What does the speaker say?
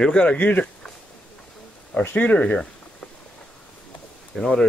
You look at our giizhig, our cedar here. You know,